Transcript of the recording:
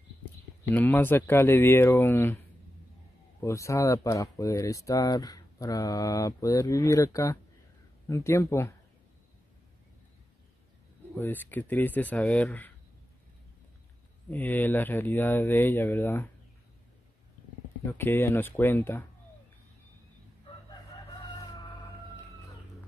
Nomás acá le dieron posada para poder estar, para poder vivir acá un tiempo. Pues qué triste saber la realidad de ella, ¿verdad? Lo que ella nos cuenta.